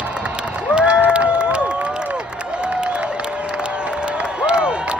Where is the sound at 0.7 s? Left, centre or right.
Right.